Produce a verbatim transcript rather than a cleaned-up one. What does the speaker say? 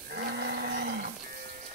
(no speech)